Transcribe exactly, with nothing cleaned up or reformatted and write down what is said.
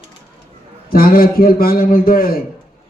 चांगला खेळ पाहायला मिळतोय.